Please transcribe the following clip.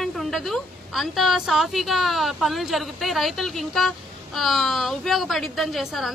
ఉండదు, అంత సాఫీగా పనులు జరుగుతాయి, రైతులకి ఇంకా ఉపయోగపడిద్దని చేశారు.